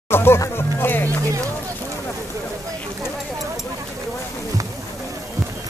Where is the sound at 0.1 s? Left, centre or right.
Left.